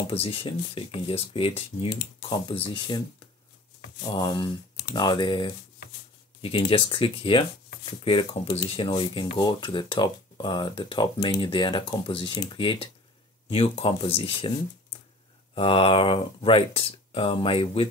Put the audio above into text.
Composition, so you can just create new composition. Now there you can just click here to create a composition, or you can go to the top menu there under composition, create new composition. My width.